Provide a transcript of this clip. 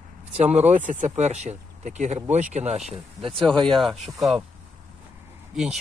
В цьому році це перші такі грибочки наші. До цього я шукав інші.